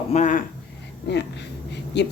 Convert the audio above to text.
อกมา เนี่ย หยิบ